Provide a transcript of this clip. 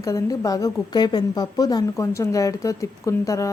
కదండి, బాగా కుక్ అయిపోయింది పప్పు. దాన్ని కొంచెం గరిటతో తిప్పుకున్న తర్వాత.